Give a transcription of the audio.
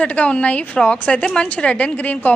గా ఉన్నాయి ఫ్రాక్స్ అయితే. మంచి red and green.